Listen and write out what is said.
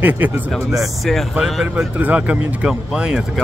Se puder. Falei pra ele trazer uma caminha de campanha,